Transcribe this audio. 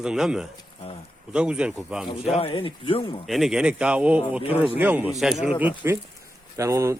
Değil mi? Ha. Bu da güzel köpeğmiş ya. Bu daha enik biliyor musun? Enik enik daha o oturur biliyor musun? Sen şunu tut bir. Ben onun.